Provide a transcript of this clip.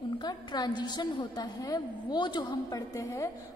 उनका ट्रांजिशन होता है, वो जो हम पढ़ते हैं।